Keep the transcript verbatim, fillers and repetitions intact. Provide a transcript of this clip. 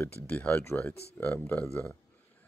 Dehydrite. Um, that's uh,